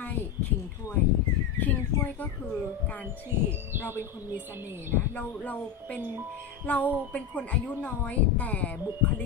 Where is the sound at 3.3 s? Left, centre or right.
Right.